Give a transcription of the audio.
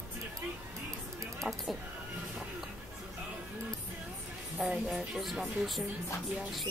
I can't. Alright guys, this is my person. Yeah, I see.